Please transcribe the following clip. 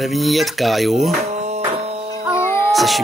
První jed Káju. Seš.